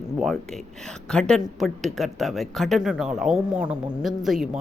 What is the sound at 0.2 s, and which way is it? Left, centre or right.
Speech, centre.